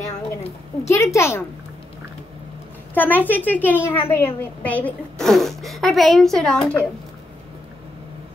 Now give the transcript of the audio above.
Now I'm gonna get it down. So my sister's getting her baby, her bathing suit on too.